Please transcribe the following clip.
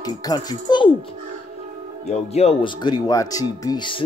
country. Woo! Yo, yo, what's goody YTBC?